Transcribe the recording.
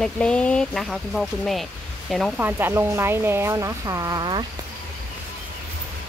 เล็กๆนะคะ คุณพ่อคุณแม่ เดี๋ยวน้องควานจะลงไลฟ์แล้วนะคะ